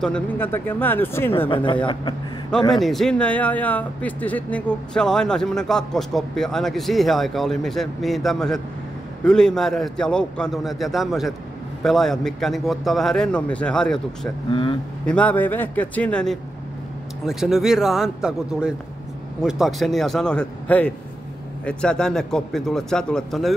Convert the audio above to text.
Tonne, minkä takia mä nyt sinne menen. Ja no menin sinne ja pisti sitten niinku, siellä on aina semmoinen kakkoskoppi, ainakin siihen aikaan oli, mihin tämmöiset ylimääräiset ja loukkaantuneet ja tämmöiset pelaajat, mitkä niinku ottaa vähän rennommin sen harjoituksen. Niin mä vein vehkeet sinne, niin oliko se nyt Virra Antta, kun tuli muistaakseni ja sanoi, että hei, et sä tänne koppiin tule, sä tulet tonne.